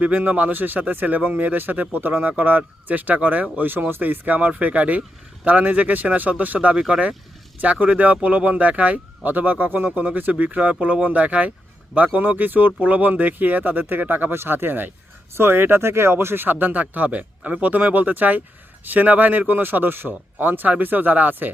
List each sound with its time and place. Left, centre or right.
0.0 s speech: right
3.6 s speech: right
6.7 s speech: centre
7.6 s speech: right